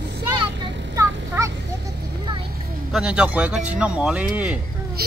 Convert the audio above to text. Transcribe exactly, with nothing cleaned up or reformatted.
Con nhân cho quê có chín nó mỏ đi.